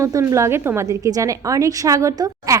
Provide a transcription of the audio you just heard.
নতুন ব্লগে তোমাদেরকে জানাই অনেক স্বাগত।